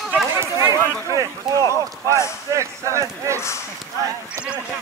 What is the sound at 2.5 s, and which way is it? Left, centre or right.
Speech, right.